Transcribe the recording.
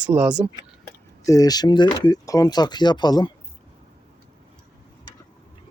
Lazım. Şimdi bir kontak yapalım.